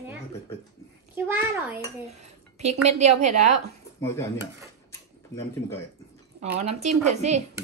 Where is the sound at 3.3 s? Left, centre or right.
Right.